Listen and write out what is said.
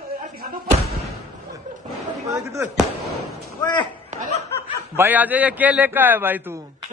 भाई आज ये क्या लेकर आया भाई तू?